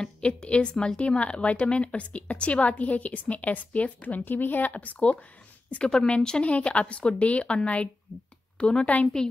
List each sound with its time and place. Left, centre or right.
0.0 s a woman's voice: centre